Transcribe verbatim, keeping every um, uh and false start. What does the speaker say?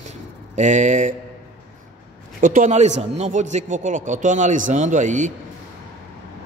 É, eu tô analisando, não vou dizer que vou colocar, eu tô analisando aí.